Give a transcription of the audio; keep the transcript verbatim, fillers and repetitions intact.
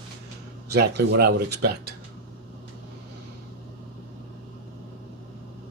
Exactly what I would expect.